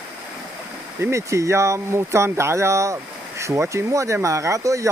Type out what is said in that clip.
Ib me chim yog mus txog nrad yog Suav tsis muaj ces mam rov qab tuaj yos.